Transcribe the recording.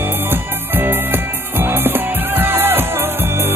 (no speech)